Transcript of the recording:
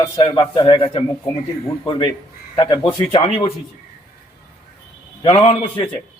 বাচ্চা হয়ে গেছে, মুখ্যমন্ত্রী ভুল করবে, তাকে বসিয়েছে, আমি বসিয়েছি, জনগণ বসিয়েছে।